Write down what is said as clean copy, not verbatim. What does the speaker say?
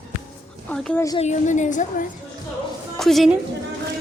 Arkadaşlar, yanımda Nevzat var. Kuzenim.